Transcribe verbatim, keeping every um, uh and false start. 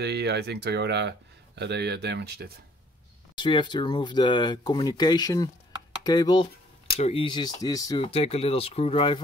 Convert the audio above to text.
I think Toyota, uh, they uh, damaged it. So we have to remove the communication cable. So easiest is to take a little screwdriver.